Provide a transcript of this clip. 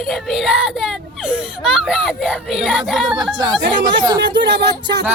ফিরা দেন, আমরা ফিরা দেন। এটা মাসুমের দুইটা বাচ্চা।